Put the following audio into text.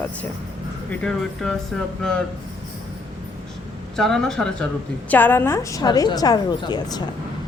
আছে? এটার ওয়েটটা আছে আপনার 4 আনা 4.5 রতি। 4 আনা 4.5 রতি, আচ্ছা।